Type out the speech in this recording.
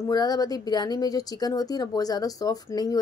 मुरादाबादी बिरयानी में जो चिकन होती है ना बहुत ज़्यादा सॉफ्ट नहीं होती।